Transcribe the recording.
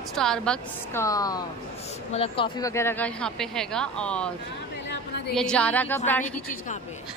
Starbucks का मतलब coffee वगैरह का यहाँ पे हैगा। और ये जारा का ब्रांड की चीज़ कहाँ पे है?